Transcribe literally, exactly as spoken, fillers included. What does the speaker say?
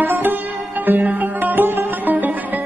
(no speech)